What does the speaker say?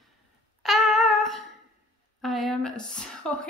I am so